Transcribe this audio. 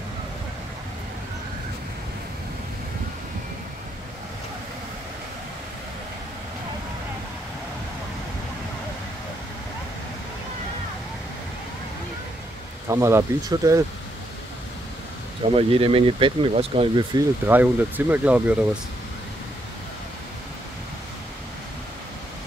Kamala Beach Hotel. Da haben wir jede Menge Betten, ich weiß gar nicht wie viel, 300 Zimmer glaube ich oder was.